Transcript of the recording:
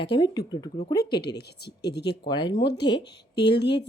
আমি টুকরো টুকরো করে কেটে রেখেছি। এদিকে কড়াইয়ের মধ্যে তেল দিয়ে।